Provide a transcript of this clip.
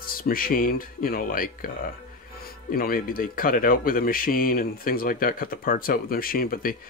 Machined, you know, like, you know, maybe they cut it out with a machine and things like that, cut the parts out with a machine, but they